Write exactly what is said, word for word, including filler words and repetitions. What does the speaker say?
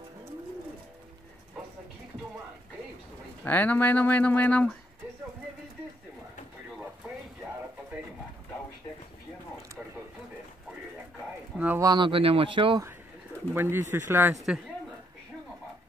Einam, einam, einam, einam. Na, vanago nemačiau. Bandysiu išleisti.